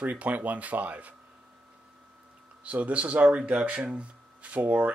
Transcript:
3.15. So this is our reduction for